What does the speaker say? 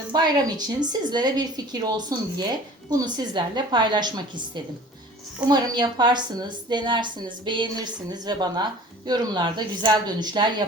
Bayram için sizlere bir fikir olsun diye bunu sizlerle paylaşmak istedim. Umarım yaparsınız, denersiniz, beğenirsiniz ve bana yorumlarda güzel dönüşler yaparsınız.